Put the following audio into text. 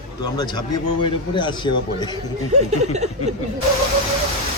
তো আমরা ঝাঁপিয়ে পড়বো এর উপরে, আসছি আবার পরে।